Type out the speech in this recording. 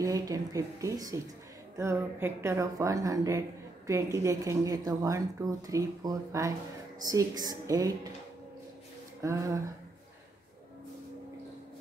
8 and 56। तो factor of 120 देखेंगे तो 1 2 3 4 5 6 8।